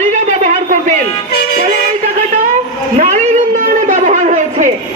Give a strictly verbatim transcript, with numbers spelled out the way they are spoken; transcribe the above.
নারীরা ব্যবহার করবেন, ফলে ওই টাকাটাও নারীর উন্নয়নে ব্যবহার হয়েছে।